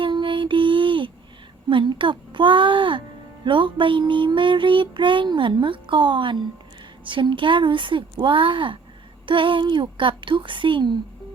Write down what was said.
ยังไงดี เหมือนกับว่า โลกใบนี้ไม่รีบเร่งเหมือนเมื่อก่อน ฉันแค่รู้สึกว่า ตัวเองอยู่กับทุกสิ่ง